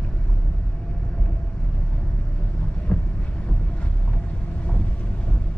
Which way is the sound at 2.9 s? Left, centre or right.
Centre.